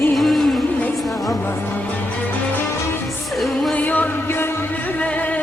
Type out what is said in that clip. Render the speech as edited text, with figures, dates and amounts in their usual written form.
Ne zaman sığmıyor gönlüme.